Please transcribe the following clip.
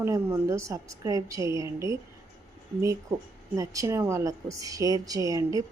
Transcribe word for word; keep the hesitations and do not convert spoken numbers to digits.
ముందు సబ్స్క్రైబ్ చేయండి, మీకు నచ్చిన వాళ్ళకు షేర్ చేయండి.